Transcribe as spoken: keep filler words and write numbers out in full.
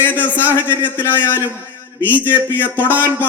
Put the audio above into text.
ഏത് സാഹചര്യത്തിലായാലും B J പിയെ തൊടാൻ.